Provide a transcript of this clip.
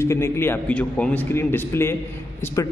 करने के लिए आपकी जो home screen display है इस पर।